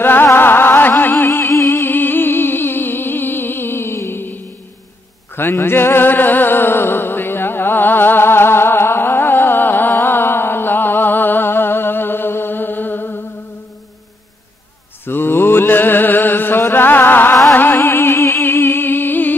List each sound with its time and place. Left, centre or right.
0.0 s music: left
15.0 s mantra: left
17.5 s music: left